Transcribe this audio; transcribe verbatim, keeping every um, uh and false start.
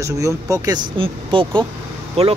Subió un poco, un poco, por lo